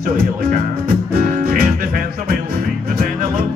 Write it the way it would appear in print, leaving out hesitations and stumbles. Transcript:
Zo eerlijk aan. In de venster wil zijn en loopt.